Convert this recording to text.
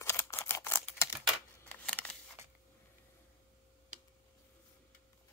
(no speech)